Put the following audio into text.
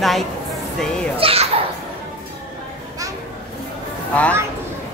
Night sale. Ha?